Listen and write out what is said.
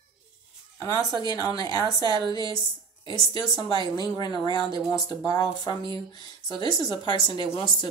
I'm also getting on the outside of this, it's still somebody lingering around that wants to borrow from you. So this is a person that wants to